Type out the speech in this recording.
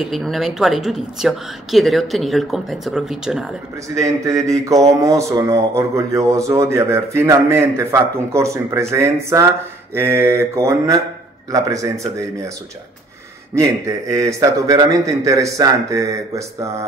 In un eventuale giudizio chiedere e ottenere il compenso provvigionale. Presidente di Como, sono orgoglioso di aver finalmente fatto un corso in presenza con la presenza dei miei associati. Niente, è stato veramente interessante questa